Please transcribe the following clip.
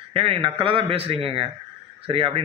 ஏங்க நீங்கள் நக்கலாக தான் பேசுகிறீங்கங்க, சரி அப்படின்னு.